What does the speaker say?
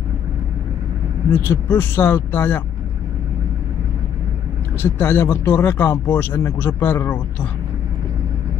Nyt se pysäyttää ja sitten ajavat tuon rekan pois ennen kuin se peruuttaa.